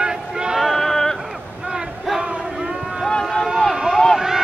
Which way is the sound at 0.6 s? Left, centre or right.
Centre.